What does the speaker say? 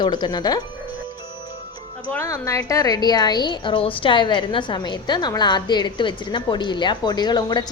കൊടുക്കുന്നത്. സബോള നന്നായിട്ട് റെഡിയായി റോസ്റ്റായി വരുന്ന സമയത്ത് നമ്മൾ ആദ്യം എടുത്ത് വെച്ചിരുന്ന പൊടിയില്ല, ആ പൊടികളും കൂടെ.